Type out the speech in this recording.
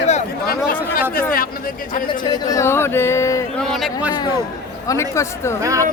ওরে অনেক কষ্ট, অনেক কষ্ট।